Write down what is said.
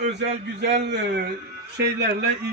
Özel güzel şeylerle.